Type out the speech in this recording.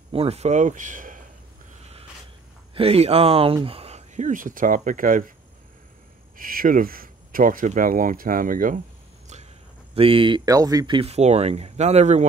Morning, folks. Hey, here's a topic I should have talked about a long time ago. The LVP flooring. Not everyone